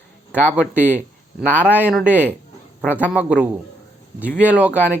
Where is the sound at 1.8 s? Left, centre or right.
Centre.